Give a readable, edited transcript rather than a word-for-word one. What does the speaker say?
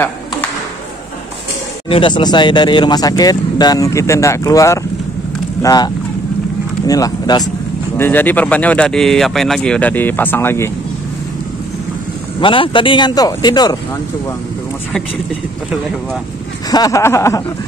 Ini udah selesai dari rumah sakit dan kita ndak keluar. Nah, inilah udah. Jadi perbannya udah diapain lagi, udah dipasang lagi. Mana? Tadi ngantuk, tidur? Ngantuk bang, ke rumah sakit boleh bang.